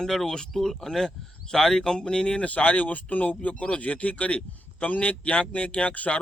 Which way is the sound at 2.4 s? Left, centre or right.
Left.